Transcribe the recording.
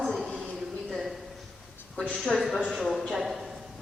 І вміти хоч щось то, що вчать.